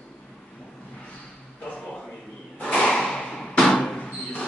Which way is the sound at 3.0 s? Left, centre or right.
Centre.